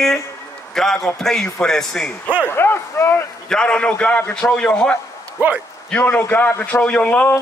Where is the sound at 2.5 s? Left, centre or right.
Left.